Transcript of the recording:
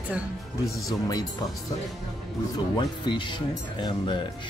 This is homemade pasta with a white fish and